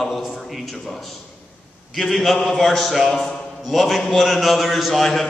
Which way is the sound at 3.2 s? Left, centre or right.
Centre.